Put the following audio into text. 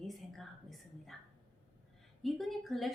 생각하고 있습니다. 이그니.